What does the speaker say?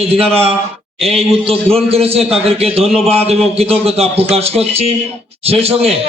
যারা এই উদ্যোগ গ্রহণ করেছে তাদেরকে ধন্যবাদ এবং কৃতজ্ঞতা প্রকাশ করছি। সেই সঙ্গে।